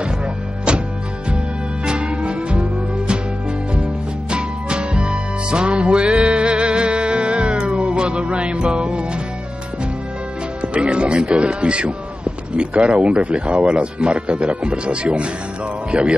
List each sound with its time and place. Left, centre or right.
0.7 s music: right
1.9 s music: right
4.3 s music: right
10.7 s speech: right